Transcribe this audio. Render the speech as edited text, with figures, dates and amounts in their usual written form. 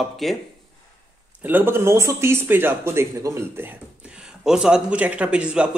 आपके लगभग 930 पेज आपको देखने को मिलते हैं और साथ में कुछ एक्स्ट्रा पेजेस भी आपको।